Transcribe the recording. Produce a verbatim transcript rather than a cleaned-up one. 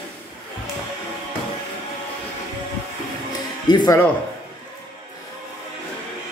Il falò.